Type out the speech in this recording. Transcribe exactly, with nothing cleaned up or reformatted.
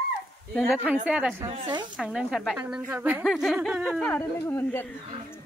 जों दा थांसै आरो थांसै, थांनो ओंखारबाय। थांनो ओंखारबाय। आरो लोगो मोनगोन।